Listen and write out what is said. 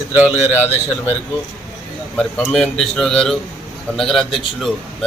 రావు గారి ఆదేశాల మేరకు మరి పమ్మి వెంకటేశ్వరరావు గారు, మన నగర అధ్యక్షులు.